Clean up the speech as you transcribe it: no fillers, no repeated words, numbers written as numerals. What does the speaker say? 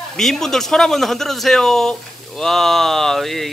미인분들 손 한번 흔들어 주세요. 와, 예.